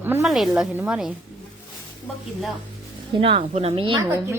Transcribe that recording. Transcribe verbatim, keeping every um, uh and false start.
มันมาเล่นเหรอเห็นบ่นี่ บ่กินแล้ว พี่น้องพุ่นน่ะไม่ยี่หนู